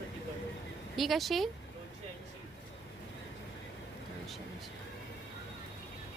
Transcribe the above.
ही कशी? 280. 280.